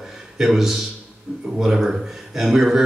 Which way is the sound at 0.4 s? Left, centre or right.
Centre.